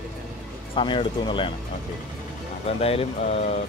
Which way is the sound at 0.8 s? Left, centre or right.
Left.